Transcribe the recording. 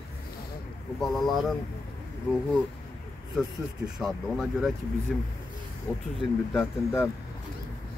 Bu balaların ruhu sözsüz ki şaddır. Ona görə ki, bizim 30 il müddətində.